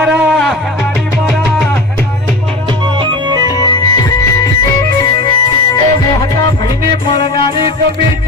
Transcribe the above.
એ મોહના ભાઈને મળનારી તમે.